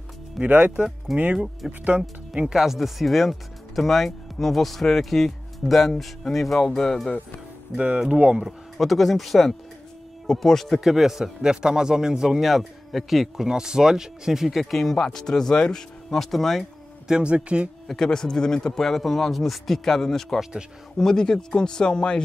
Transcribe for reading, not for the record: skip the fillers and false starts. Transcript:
direita comigo e, portanto, em caso de acidente também não vou sofrer aqui danos a nível do ombro. Outra coisa importante, o posto da cabeça deve estar mais ou menos alinhado aqui com os nossos olhos, significa que em embates traseiros nós também temos aqui a cabeça devidamente apoiada para não darmos uma esticada nas costas. Uma dica de condução mais